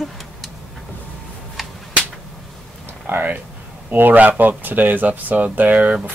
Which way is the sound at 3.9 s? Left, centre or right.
Right.